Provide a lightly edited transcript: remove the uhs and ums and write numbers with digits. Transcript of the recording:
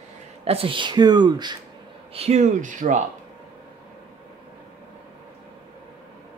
That's a huge, huge drop.